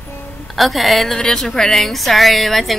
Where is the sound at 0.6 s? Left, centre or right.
Centre.